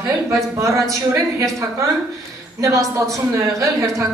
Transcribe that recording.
Բայց բառացիորեն հերթական նվաստացումն է եղել, հերթական։